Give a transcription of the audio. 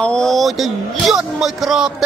យទៅយន្តមួយក្រប។